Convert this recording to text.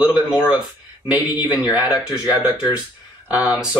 Little bit more of maybe even your adductors, your abductors. So